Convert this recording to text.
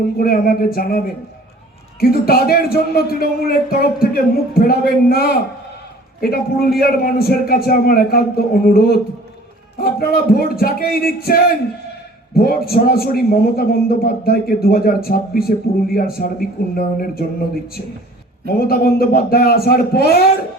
করে আমাকে জানাবেন, কিন্তু তাদের জন্য তৃণমূলের তরফ থেকে মুখ ফেরাবেন না। এটা পুরুলিয়ার মানুষের কাছে আমার একান্ত অনুরোধ। আপনারা ভোট যাকেই দিচ্ছেন, ভোট সরাসরি মমতা বন্দ্যোপাধ্যায়কে 2026-এ পুরুলিয়ার সার্বিক উন্নয়নের জন্য দিচ্ছেন। মমতা বন্দ্যোপাধ্যায় আসার পর।